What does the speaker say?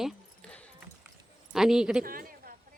आणि इकडे.